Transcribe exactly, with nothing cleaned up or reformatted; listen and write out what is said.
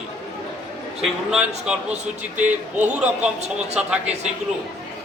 সেই উন্নয়ন কর্মসূচিতে বহু রকম সমস্যা থাকে, সেগুলো।